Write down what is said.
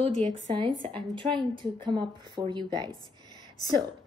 Zodiac signs I'm trying to come up for you guys. So.